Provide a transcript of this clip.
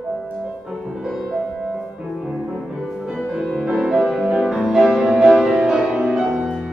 (no speech)